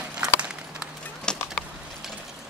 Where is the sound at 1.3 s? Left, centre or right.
Centre.